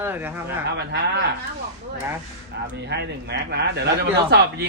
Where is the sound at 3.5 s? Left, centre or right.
Right.